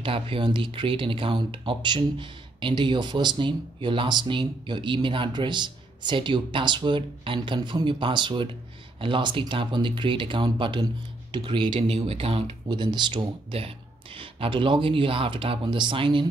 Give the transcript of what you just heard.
Tap here on the create an account option, enter your first name, your last name, your email address, set your password and confirm your password, and lastly tap on the create account button to create a new account within the store there. Now to log in, you'll have to tap on the sign in.